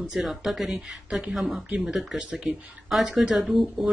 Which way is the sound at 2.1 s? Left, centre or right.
Centre.